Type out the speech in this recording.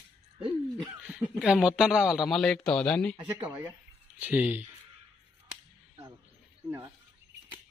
ఇంకా మొత్తం రావాలరా, మళ్ళీ ఎక్కుతావా దాన్ని? చెక్కవా ఇక? ఛీ. విన్నావా?